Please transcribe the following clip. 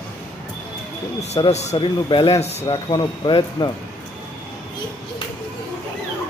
કેવું સરસ શરીરનું બેલેન્સ રાખવાનો પ્રયત્ન.